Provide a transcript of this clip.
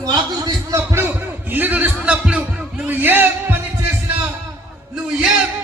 వాకులు తీస్తున్నప్పుడు, ఇల్లు తుడుస్తున్నప్పుడు, నువ్వు ఏ పని చేసినా, నువ్వు ఏ